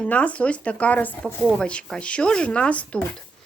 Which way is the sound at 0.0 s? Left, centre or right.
Left.